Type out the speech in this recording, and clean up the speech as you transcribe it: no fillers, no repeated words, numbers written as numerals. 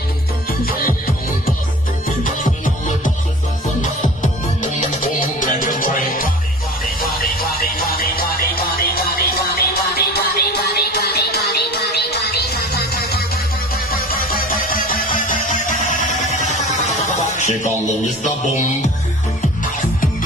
She call me Mr. Boom.